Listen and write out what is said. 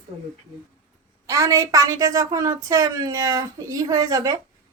এখন এই পানিটা যখন হচ্ছে হয়ে যাবে,